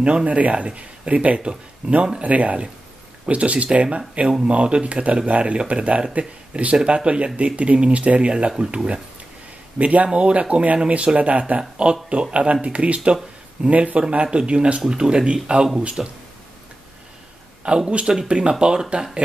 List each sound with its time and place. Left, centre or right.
0.0 s speech: right
9.8 s speech: right
10.5 s speech: right
11.7 s speech: right
16.0 s speech: centre
17.6 s speech: right